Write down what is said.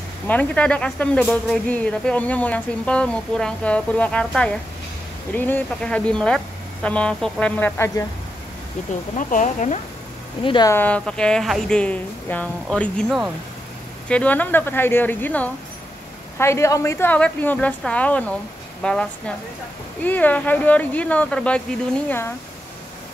Kemarin kita ada custom double Proji, tapi omnya mau yang simple, mau pulang ke Purwakarta ya. Jadi ini pakai high beam LED sama fog lamp LED aja gitu. Kenapa? Karena ini udah pakai HID yang original. C26 dapat HID original. HID om itu awet 15 tahun om balasnya. Iya, HID original terbaik di dunia.